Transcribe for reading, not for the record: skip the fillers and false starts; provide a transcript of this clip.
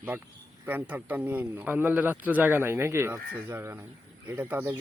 But প্যান্থারটা নিয়ে নিও। আর নাহলে রাত্রে জায়গা নাই নাকি? রাত্রে জায়গা নাই, এটা তাদের।